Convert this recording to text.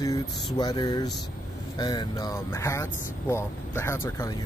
Suits, sweaters, and hats. Well, the hats are kind of